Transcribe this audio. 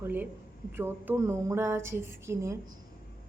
ফলে যত নোংরা আছে স্কিনে।